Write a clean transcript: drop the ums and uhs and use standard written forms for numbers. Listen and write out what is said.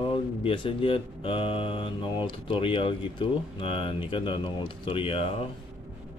Biasanya dia nongol tutorial gitu. Nah, ini kan udah nongol tutorial.